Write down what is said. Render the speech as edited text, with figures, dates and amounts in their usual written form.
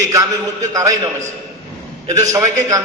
এই গ্রামের মধ্যে তারাই নামাইছে। এদের সবাইকে।